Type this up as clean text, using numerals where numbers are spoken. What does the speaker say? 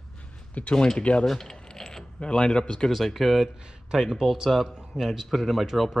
The tooling together. I lined it up as good as I could, tightened the bolts up, and I just put it in my drill press.